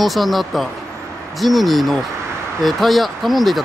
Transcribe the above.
納車になったジムニーの、タイヤ、頼んでいた。